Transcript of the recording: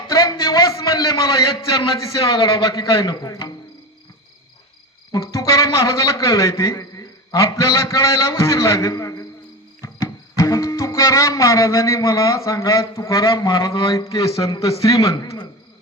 रात्रंदिवस म्हणले मला या चरणाची सेवा घडाव, बाकी काय नको. मग तुकाराम महाराजाला कळलंय ते, आपल्याला कळायला उशीर लागेल. मग तुकाराम महाराजांनी मला सांगा, तुकाराम महाराजा इतके संत श्रीमंत.